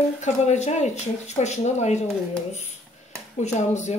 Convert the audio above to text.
Kabaracağı için hiç başından ayrılmıyoruz. Ocağımızı.